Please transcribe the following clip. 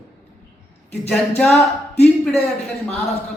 की ज्यांच्या तीन पिढ्या या ठिकाणी महाराष्ट्रामध्ये.